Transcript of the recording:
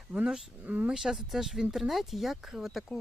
Воно ж, ми зараз це ж в інтернеті, як таку.